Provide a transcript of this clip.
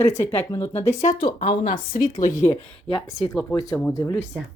35 минут на 10, а у нас світло є. Я світло по цьому дивлюся.